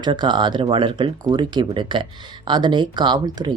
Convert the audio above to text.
பாஜக ஆதரவாளர்கள் கோரிக்கை விடுக்க அதனை காவல்துறை.